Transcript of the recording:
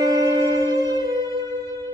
(no speech)